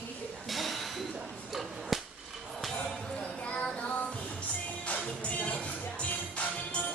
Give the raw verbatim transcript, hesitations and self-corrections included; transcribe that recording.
Down on me.